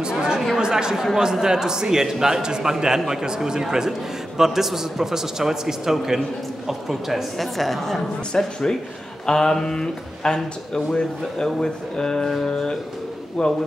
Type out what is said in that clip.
He wasn't there to see it just back then because he was in prison. But this was Professor Strzałecki's token of protest. That's a century, and with.